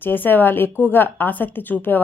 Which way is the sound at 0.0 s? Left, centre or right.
Left.